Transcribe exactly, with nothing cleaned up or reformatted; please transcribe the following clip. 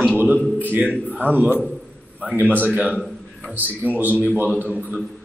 Bo'lib, keyin hamma manga emas ekan, sekin o'zimni ibodatimni qilib.